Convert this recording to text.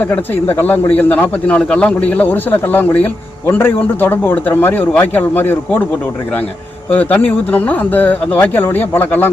கிடைச்ச இந்த கல்லாங்குழிகள், இந்த 44 கல்லாங்குழிகளில் ஒரு சில கல்லாங்குழிகள் ஒன்றை ஒன்று தொடர்பு படுத்துகிற மாதிரி ஒரு வாய்க்கால் மாதிரி ஒரு கோடு போட்டு விட்டுருக்காங்க. இப்போ தண்ணி ஊற்றினோம்னா அந்த வாய்க்கால் வழியாக பல.